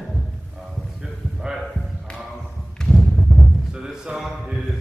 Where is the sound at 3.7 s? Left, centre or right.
Centre.